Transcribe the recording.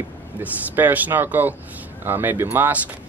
The spare snorkel, maybe mask.